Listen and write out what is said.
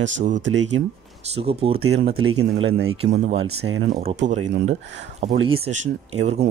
സുഖത്തിലേക്കും സുഖപൂർത്തീകരണത്തിലേക്കും നിങ്ങളെ നയിക്കുമെന്ന് വാത്സ്യായനൻ ഉറപ്പ് പറയുന്നുണ്ട്. അപ്പോൾ ഈ സെഷൻ ഏവർക്കും